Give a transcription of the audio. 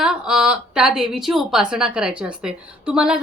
त्या देवीची उपासना करायची असते. तुम्हाला.